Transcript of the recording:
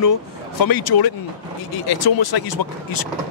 For me, Joelinton, it's almost like he's